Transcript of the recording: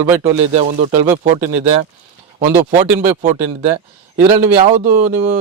12 by 12 ಇದೆ, ಒಂದು 12 by 14 ಇದೆ, ಒಂದು 14 ಬೈ 14 ಇದೆ. ಇದರಲ್ಲಿ ನೀವು ಯಾವುದು ನೀವು.